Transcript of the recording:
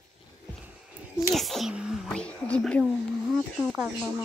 Если мой ребенок, ну как бы.